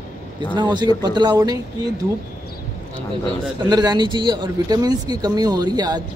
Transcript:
जितना हो सके पतला ओढ़े कि धूप अंदर जानी चाहिए। और विटामिन की कमी हो रही है आज।